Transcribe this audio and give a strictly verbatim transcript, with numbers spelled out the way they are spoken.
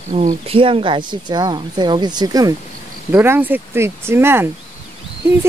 어, 귀한 거 아시죠? 그래서 여기 지금 노란색도 있지만 흰색.